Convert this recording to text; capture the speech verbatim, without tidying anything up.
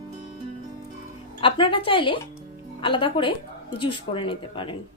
আপনারা চাইলে আলাদা করে জুস করে নিতে পারেন।